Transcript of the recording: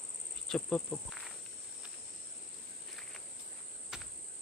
Cepat.